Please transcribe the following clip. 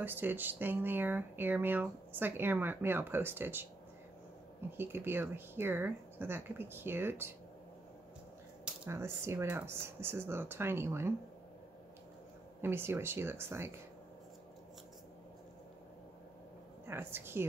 Postage thing there, airmail. It's like airmail postage. And he could be over here, so that could be cute. Let's see what else. This is a little tiny one. Let me see what she looks like. That's cute.